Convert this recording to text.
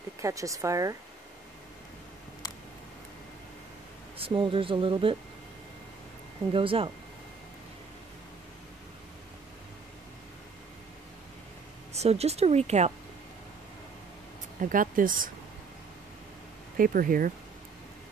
It catches fire, smolders a little bit, and goes out. So just to recap, I've got this paper here.